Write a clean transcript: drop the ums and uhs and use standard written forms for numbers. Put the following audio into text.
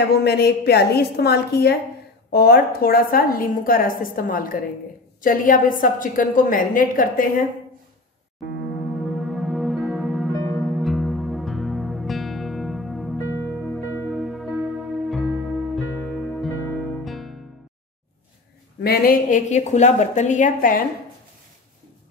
वो मैंने एक प्याली इस्तेमाल की है और थोड़ा सा लीमू का रस इस्तेमाल करेंगे। चलिए अब इस सब चिकन को मैरिनेट करते हैं। मैंने एक ये खुला बर्तन लिया है, पैन।